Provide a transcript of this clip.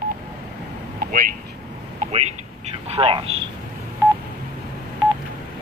Wait. Wait to cross.